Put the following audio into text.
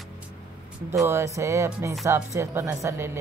दो ऐसे अपने हिसाब से अपन ऐसा ले।